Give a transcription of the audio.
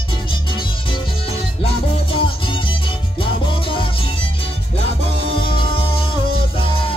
La bota, la bota, la bota.